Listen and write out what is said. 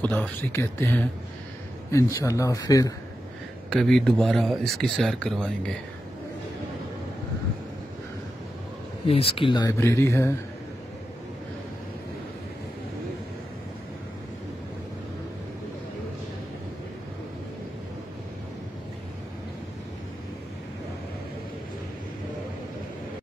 खुदा हाफ़िज़ कहते हैं। इंशाअल्लाह फिर कभी दोबारा इसकी सैर करवाएंगे। ये इसकी लाइब्रेरी है।